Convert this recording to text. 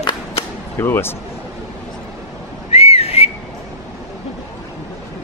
Give a whistle.